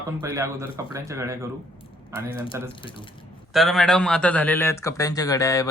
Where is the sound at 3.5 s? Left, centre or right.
Centre.